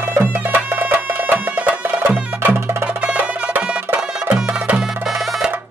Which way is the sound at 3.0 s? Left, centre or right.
Right.